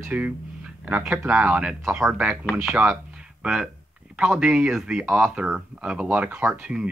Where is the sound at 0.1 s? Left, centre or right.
Right.